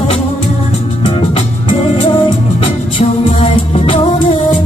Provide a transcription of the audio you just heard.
정말.